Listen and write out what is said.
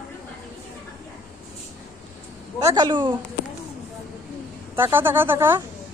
এ কালু, তাকা তাকা তাকা।